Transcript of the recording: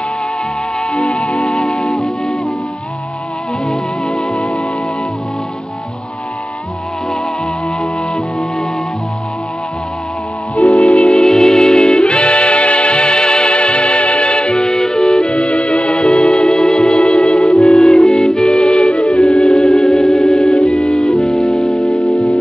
(no speech)